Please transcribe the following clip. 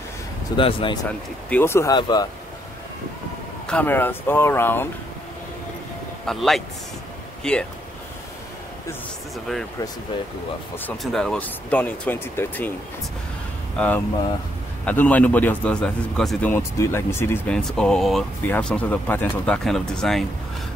So that's nice. And they also have cameras all around and lights here. This is a very impressive vehicle for something that was done in 2013. I don't know why nobody else does that. It's because they don't want to do it like Mercedes-Benz, or they have some sort of patent of that kind of design.